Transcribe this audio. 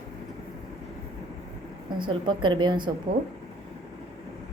ಒಂದು ಸ್ವಲ್ಪ ಕರಿಬೇವಿನ ಸೊಪ್ಪು.